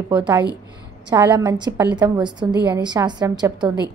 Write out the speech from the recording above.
పోతాయి. చాలా మంచి ఫలితం వస్తుంది అని శాస్త్రం చెప్తుంది.